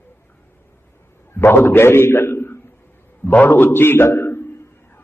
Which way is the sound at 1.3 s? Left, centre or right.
Left.